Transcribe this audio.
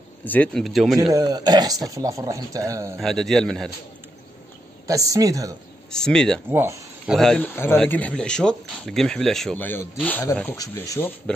زيد نبداو منه. استغفر الله في الرحيم تاع هذا ديال من هذا؟ تاع السميد هذا. السميده. واه. هذا القمح بالعشوب. القمح بالعشوب. الله يا ودي. هذا الكوكش بالعشوب.